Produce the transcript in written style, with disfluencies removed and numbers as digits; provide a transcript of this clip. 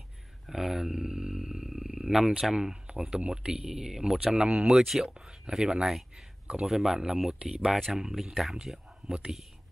500, khoảng tầm 1 tỷ 150 triệu là phiên bản này. Có một phiên bản là 1 tỷ 308 triệu, 1 tỷ.